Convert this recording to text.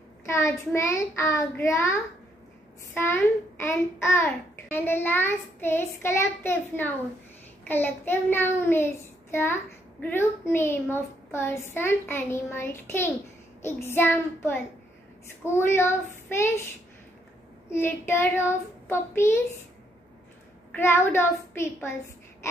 Taj Mahal, Agra, sun and earth. And the last is collective noun. Collective noun is the group name of person, animal, thing. Example, school of fish, litter of puppies, crowd of peoples.